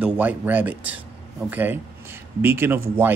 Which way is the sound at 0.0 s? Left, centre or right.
Centre.